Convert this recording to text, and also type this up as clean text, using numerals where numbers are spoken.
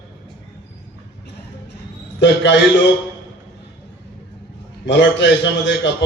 तर काही लोक, मला वाटतं याच्यामध्ये एक.